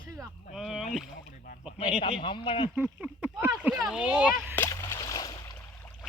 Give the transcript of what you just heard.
บักไม่ ตำหำมานะ โอ้